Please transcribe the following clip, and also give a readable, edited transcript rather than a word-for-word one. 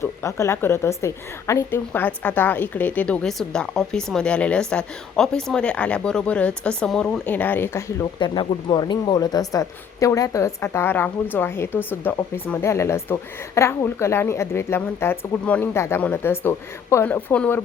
कला करत असते आणि तेव्हाच आता इकडे ते दोघेसुद्धा ऑफिसमध्ये आलेले असतात. ऑफिसमध्ये आल्याबरोबरच समोरून येणारे काही लोक त्यांना गुड मॉर्निंग बोलत असतात. तेवढ्यातच आता राहुल जो आहे तो सुद्धा ऑफिसमध्ये आलेला असतो. राहुल कला आणि अद्वैतला म्हणताच गुड मॉर्निंग दादा म्हणत असतो, पण फोनवर.